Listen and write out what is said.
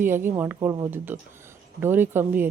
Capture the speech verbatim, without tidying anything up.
ಈಸಿಯಾಗಿ ಮಾಡ್ಕೊಳ್ಬೋದಿದ್ದು ಡೋರಿ ಕಂಬಿ.